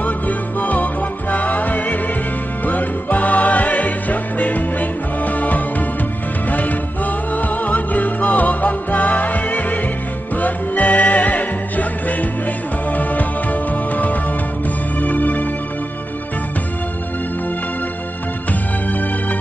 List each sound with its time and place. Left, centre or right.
0.0 s music: left